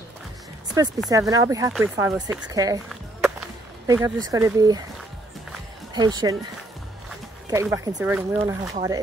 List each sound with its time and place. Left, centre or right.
0.7 s speech: centre
5.9 s speech: centre
7.4 s speech: centre